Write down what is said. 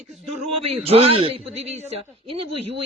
Здоровий, Чоловік. Гарний, подивіться, і не воює.